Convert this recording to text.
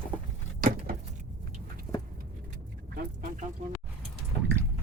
টান, টান, টান, টান।